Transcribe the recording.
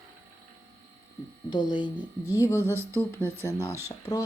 Долині. Діво, заступнице наша,